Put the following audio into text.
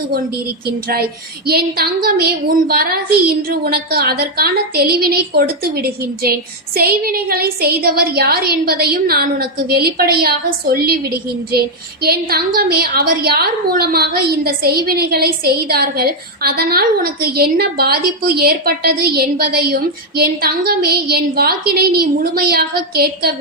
கொண்டிருக்கின்றாய். என் தங்கமே, உன் வராகி இன்று உனக்கு அதற்கான தெளிவினை கொடுத்து விடுகின்றேன். செய்வினைகளை செய்தவர் யார் என்பதையும் நான் உனக்கு வெளிப்படையாக சொல்லி விடுகின்றேன். என் தங்கமே, அவர் யார் மூலமாக இந்த செய்வினைகளை செய்தார்கள், அதனால் உனக்கு என்ன பாதிப்பு ஏற்பட்டது என்பதையும் என் தங்கமே, என் வாக்கினை நீ முழுமையாக கேட்க.